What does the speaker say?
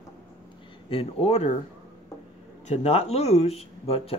In order to not lose, but to